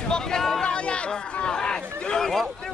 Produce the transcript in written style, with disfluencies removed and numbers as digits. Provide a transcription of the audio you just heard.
What?